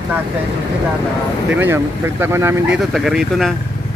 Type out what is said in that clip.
Na-asenso sila na Tingnan nyo, nagtango namin dito, taga rito na.